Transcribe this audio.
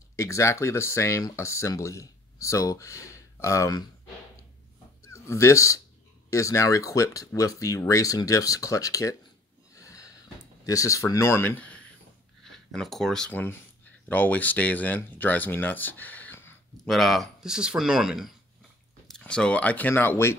Exactly the same assembly. So this is now equipped with the RacingDiffs clutch kit. This is for Norman. And of course, when it always stays in, it drives me nuts. But this is for Norman. So I cannot wait.